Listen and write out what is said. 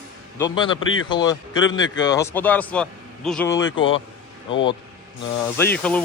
До мене приїхав керівник господарства дуже великого. От. Заїхали.